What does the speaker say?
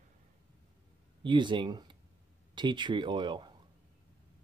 Using tea tree oil.